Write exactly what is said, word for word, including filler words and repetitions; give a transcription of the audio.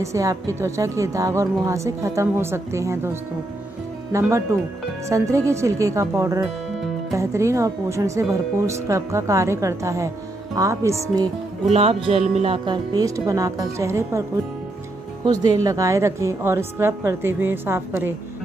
से आपकी त्वचा के दाग और मुहासे ख़त्म हो सकते हैं। दोस्तों, नंबर टू, संतरे के छिलके का पाउडर बेहतरीन और पोषण से भरपूर स्क्रब का कार्य करता है। आप इसमें गुलाब जल मिलाकर पेस्ट बनाकर चेहरे पर कुछ कुछ देर लगाए रखें और स्क्रब करते हुए साफ करें।